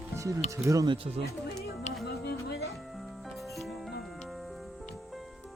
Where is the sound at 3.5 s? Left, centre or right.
Centre.